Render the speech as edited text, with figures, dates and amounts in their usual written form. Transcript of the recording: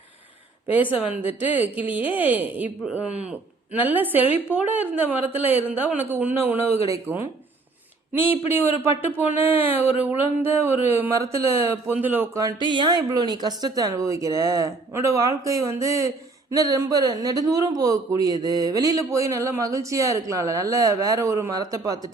பேச வந்துட்டு, கிளியே, நல்ல செழிப்போடு இருந்த மரத்தில் இருந்தால் உனக்கு உண்ண உணவு கிடைக்கும். நீ இப்படி ஒரு பட்டு போன ஒரு உலர்ந்த ஒரு மரத்தில் பொந்தில் உட்காந்துட்டு ஏன் இவ்வளோ நீ கஷ்டத்தை அனுபவிக்கிற? உன்னோட வாழ்க்கை வந்து இன்னும் ரொம்ப நெடுந்தூரம் போகக்கூடியது. வெளியில் போய் நல்லா மகிழ்ச்சியாக இருக்கலாம்ல, நல்ல வேற ஒரு மரத்தை பார்த்துட்டு.